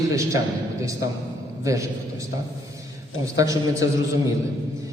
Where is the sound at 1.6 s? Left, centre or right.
Centre.